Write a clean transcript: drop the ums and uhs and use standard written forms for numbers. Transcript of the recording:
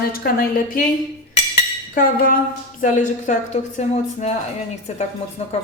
Najlepiej. Kawa, zależy kto jak to chce mocne, a ja nie chcę tak mocno kawy.